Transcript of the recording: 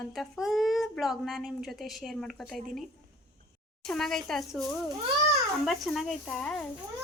ಅಂತ ಫುಲ್ ಬ್ಲಾಗ್ನ ನಿಮ್ಮ ಜೊತೆ ಶೇರ್ ಮಾಡ್ಕೋತಾ ಇದ್ದೀನಿ. ಚೆನ್ನಾಗೈತಾ ಹಸು? ಅಂಬ ಚೆನ್ನಾಗೈತಾ?